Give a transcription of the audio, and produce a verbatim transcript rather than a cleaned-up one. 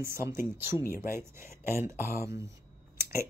Something to me, right? And um, I